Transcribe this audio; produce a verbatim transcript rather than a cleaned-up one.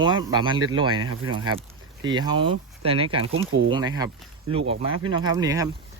ว่าประมาณเลือดลอยนะครับ พี่น้องครับ ที่เขาใส่ในการคุ้มฝูงนะครับ ลูกออกมาพี่น้องครับนี่ครับ